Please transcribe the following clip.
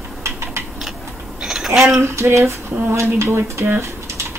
And videos, I don't want to be bored to death.